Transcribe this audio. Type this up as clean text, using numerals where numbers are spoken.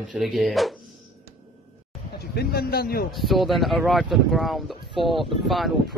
To the game. What do you think then, Daniel? So then arrived at the ground for the final.